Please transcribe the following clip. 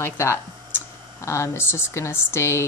Like that. It's just going to stay.